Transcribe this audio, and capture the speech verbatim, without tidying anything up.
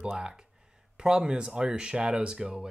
Black. Problem is all your shadows go away.